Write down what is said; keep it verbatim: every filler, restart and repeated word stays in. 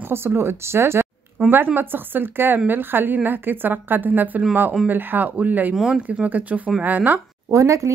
نغسلوا الدجاج، ومن بعد ما تغسل كامل خليناه كيترقد هنا في الماء وملحه والليمون كيف ما كتشوفوا معنا. وهناك.